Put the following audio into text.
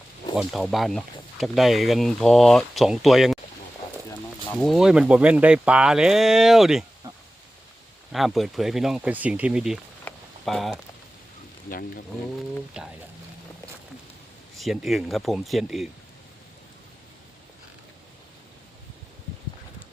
ก่อนเผาบ้านเนาะจักได้กันพอสองตัวยัง โอ้ยมันบ่แม่นได้ปลาแล้วดิ ห้ามเปิดเผยพี่น้องเป็นสิ่งที่ไม่ดี ปลา ยังครับ โอ้ตายแล้ว เซียนอึ่งครับผมเซียนอึ่ง